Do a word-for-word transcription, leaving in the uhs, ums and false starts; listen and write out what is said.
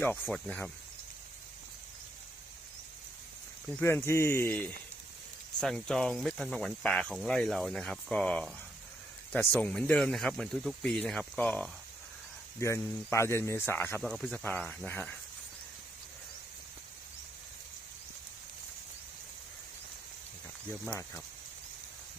ออกฝดนะครับ เพื่อนๆที่ สั่งจองเม็ดพันธุ์ผักหวานป่าของไร่เรานะครับ ก็ จัดส่งเหมือนเดิมนะครับ เหมือนทุกๆปีนะครับ ก็ เดือนปลายเดือนเมษาครับ แล้วก็พฤษภานะฮะ นะครับเยอะมากครับ